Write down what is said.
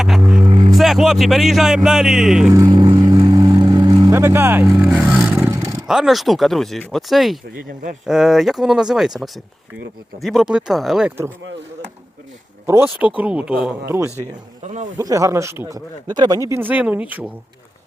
Все, хлопці, переїжджаємо далі. Вимикай. Гарна штука, друзі. Оцей. Їдемо далі. Як воно називається, Максим? Віброплита. Віброплита, електро. Просто круто, друзі. Дуже гарна штука. Не треба ні бензину, нічого.